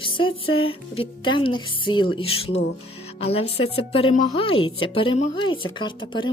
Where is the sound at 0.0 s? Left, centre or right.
Left.